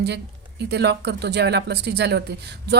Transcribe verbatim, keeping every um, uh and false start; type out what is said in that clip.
म्हणजे इथे लॉक करतो ज्यावेळेला आपला स्टिच झाल्यावरती जो.